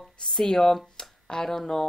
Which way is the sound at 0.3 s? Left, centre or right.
Centre.